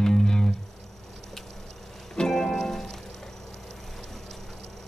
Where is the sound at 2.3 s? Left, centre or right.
Centre.